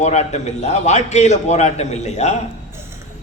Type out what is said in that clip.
போராட்டம் இல்லை, வாழ்க்கையில் போராட்டம் இல்லையா?